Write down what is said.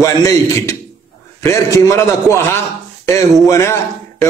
Waa naked. Reerkii marada ku ahaa ee huwanaa ee.